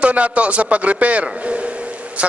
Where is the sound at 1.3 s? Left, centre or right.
Right.